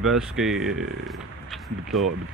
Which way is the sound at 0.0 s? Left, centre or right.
Centre.